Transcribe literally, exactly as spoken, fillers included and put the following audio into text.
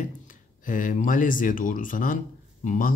E, Malezya'ya doğru uzanan Malay